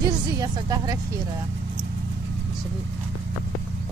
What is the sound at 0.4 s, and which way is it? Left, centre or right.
Speech, centre.